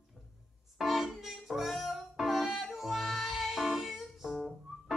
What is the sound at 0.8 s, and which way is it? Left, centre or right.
Music, centre.